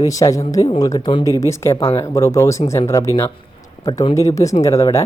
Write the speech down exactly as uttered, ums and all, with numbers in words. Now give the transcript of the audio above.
Charge வந்து உங்களுக்கு twenty rupees கேட்பாங்க ஒரு ப்ரௌசிங் சென்டர் அப்படின்னா. இப்போ டுவெண்ட்டி ருபீஸுங்கிறத விட.